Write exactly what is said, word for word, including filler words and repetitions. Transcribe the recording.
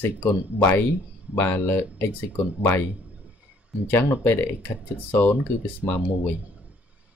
ស្វ័យគុណបីបាទលើ x ស្វ័យគុណបីអញ្ចឹងនៅពេលដែល x ខិតជិតសូន្យគឺវាស្មើមួយ។